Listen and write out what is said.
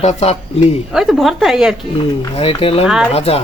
চাটনি, ওই তো ভর্তাই আর কি। আর এটা হলো ভাজা।